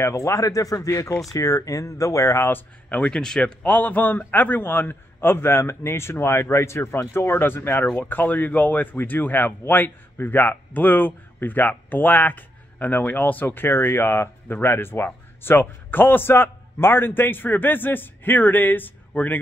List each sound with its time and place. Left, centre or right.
0.0 s speech: left
2.9 s a man's voice: centre